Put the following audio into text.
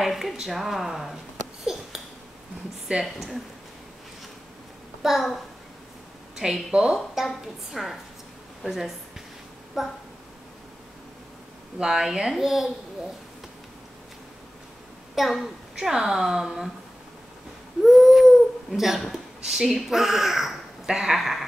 Good job. Sit. Sit. Bow. Table. Double. What is this? Bo. Lion. Yeah. Dum. Drum. Moo. No. Sheep. What is it? Bah.